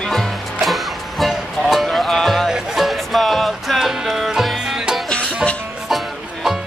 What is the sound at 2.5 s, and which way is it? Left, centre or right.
Music, centre.